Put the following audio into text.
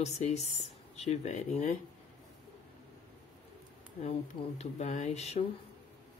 Vocês tiverem, né? É um ponto baixo.